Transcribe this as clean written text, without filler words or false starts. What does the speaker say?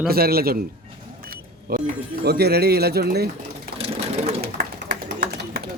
ఒకసారి ఇలా చూడండి. ఓకే, రెడీ, ఇలా చూడండి.